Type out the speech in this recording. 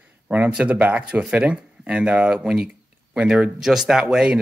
Run them to the back to a fitting, and when they're just that way and